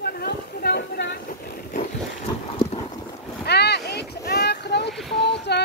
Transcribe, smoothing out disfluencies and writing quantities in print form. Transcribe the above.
Van hand veranderen. AXA grote volte.